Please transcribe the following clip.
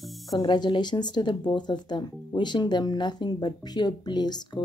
Congratulations to the both of them, wishing them nothing but pure bliss.